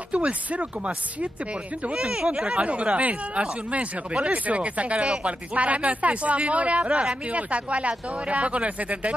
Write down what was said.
Tuvo el 0,7% de voto en contra. Hace un mes apenas. Por eso. Que sacar a los participantes. Para mí sacó a Mora, para mí la sacó a la Tora. Después con el 70.